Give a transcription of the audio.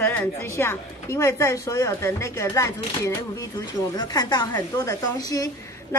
人之下，因为在所有的那个赖族群、FB 族群，我们都看到很多的东西。那。